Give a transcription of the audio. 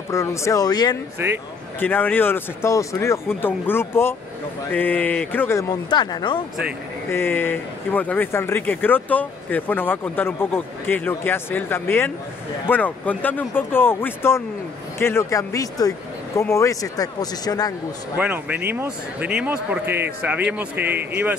Pronunciado bien. Sí. Quien ha venido de los Estados Unidos junto a un grupo, creo que de Montana, ¿no? Sí. Y bueno, también está Enrique Croto, que después nos va a contar un poco qué es lo que hace él también. Bueno, contame un poco, Winston, qué es lo que han visto y cómo ves esta exposición Angus. Bueno, venimos porque sabíamos que iba a